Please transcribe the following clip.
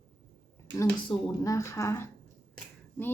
10นะคะ